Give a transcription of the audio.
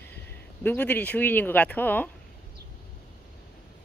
누구들이 주인인 것 같아?